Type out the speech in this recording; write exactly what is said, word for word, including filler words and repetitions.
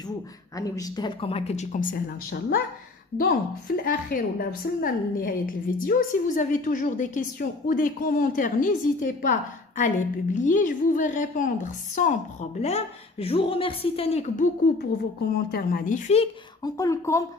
راني وجدتها لكم هكا تجيكم سهلة ان شاء الله. Donc في الأخير ولا وصلنا لنهاية الفيديو. Si vous avez toujours des questions ou des commentaires, n'hésitez pas à les publier, je vous vais répondre sans problème. Je vous remercie تانيك beaucoup pour vos commentaires magnifiques. نقول لكم.